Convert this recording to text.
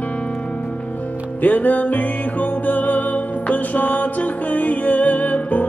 点亮霓虹灯，粉刷着黑夜。不。